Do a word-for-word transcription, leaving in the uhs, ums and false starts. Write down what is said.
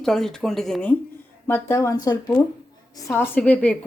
ತೊಳೆದಿಟ್ಕೊಂಡಿದ್ದೀನಿ. ಮತ್ತು ಒಂದು ಸ್ವಲ್ಪ ಸಾಸಿವೆ ಬೇಕು.